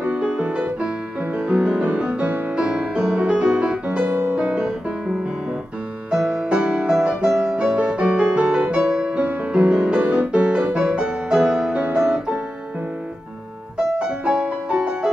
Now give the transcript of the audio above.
(no speech)